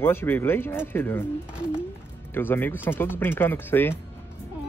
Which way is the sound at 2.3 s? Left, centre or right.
Centre.